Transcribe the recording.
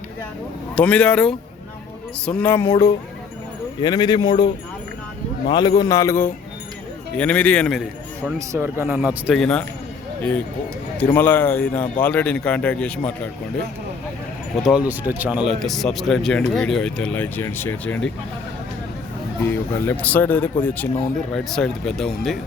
9603834488. Friends, ఎవరికైనా నచ్చితే ఈ తిరుమల ఈయన బాలరెడ్డిని కాంటాక్ట్ చేసి మాట్లాడుకోండి. కొత్త వాళ్ళు చూస్తుంటే ఛానల్ అయితే సబ్స్క్రైబ్ చేయండి, వీడియో అయితే లైక్ చేయండి, షేర్ చేయండి. ఇది ఒక లెఫ్ట్ సైడ్ అయితే కొద్దిగా చిన్న ఉంది, రైట్ సైడ్ పెద్దగా ఉంది.